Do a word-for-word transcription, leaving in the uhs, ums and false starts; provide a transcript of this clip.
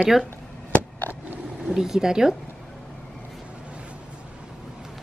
기다려. 우리 기다려.